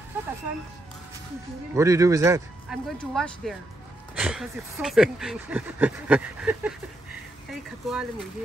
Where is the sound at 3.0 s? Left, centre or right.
Centre.